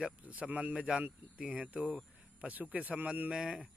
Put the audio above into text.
संबंध में जानती हैं, तो पशु के संबंध में।